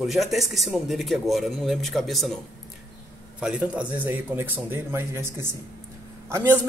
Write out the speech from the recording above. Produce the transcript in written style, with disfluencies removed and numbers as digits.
Já até esqueci o nome dele aqui agora, não lembro de cabeça não. Falei tantas vezes aí a conexão dele, mas já esqueci. As minhas